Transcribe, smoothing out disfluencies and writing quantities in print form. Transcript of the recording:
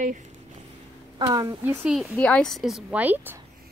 You see, the ice is white.